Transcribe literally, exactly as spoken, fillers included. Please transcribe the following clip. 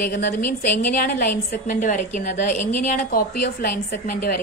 Means എങ്ങനെയാണ് line segment വരയ്ക്കുന്നത്, എങ്ങനെയാണ് copy of line segment വരയ്ക്കുന്നത്.